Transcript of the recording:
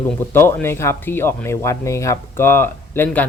หลวงปู่โต๊ะนะครับที่ออกในวัดนะครับ ก็เล่นกัน